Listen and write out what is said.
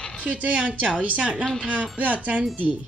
就这样搅一下，让它不要粘底。